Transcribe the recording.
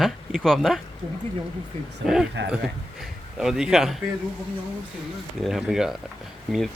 กี่ขวบนะ ผมก็ยองทุกสิ่ง สวัสดีค่ะด้วย สวัสดีค่ะ เปรู้ผมยองทุกสิ่งเลย นี่นะครับมันก็มี